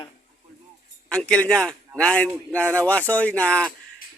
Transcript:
Uncle niya na nawasoy na.